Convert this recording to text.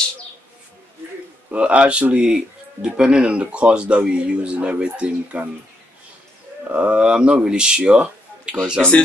Well, actually, depending on the cost that we use and everything, can I'm not really sure because